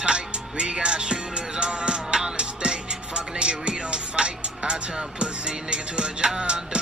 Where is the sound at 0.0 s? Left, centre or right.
Right.